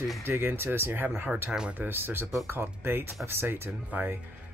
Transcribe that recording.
To dig into this and you're having a hard time with this, there's a book called Bait of Satan by